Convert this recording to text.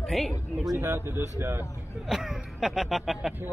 Paint. Free hat to this guy.